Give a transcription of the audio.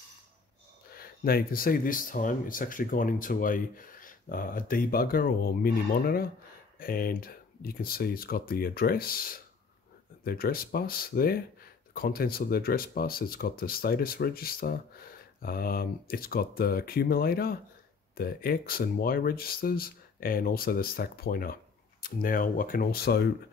Now you can see this time it's actually gone into a debugger or mini monitor, and you can see it's got the address bus there, the contents of the address bus. It's got the status register, it's got the accumulator, the X and Y registers, and also the stack pointer. Now I can also